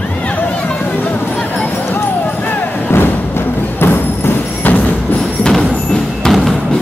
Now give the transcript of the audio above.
(no speech)